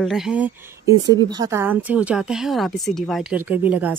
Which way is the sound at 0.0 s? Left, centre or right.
Centre.